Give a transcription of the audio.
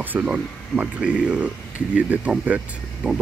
Barcelone, malgré qu'il y ait des tempêtes dans.